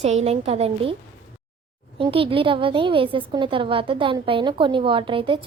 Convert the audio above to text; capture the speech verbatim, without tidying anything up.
చేయలేం కదండి. ఇంకా ఇడ్లీ రవ్వని వేసేసుకున్న తర్వాత దానిపైన కొన్ని వాటర్ అయితే.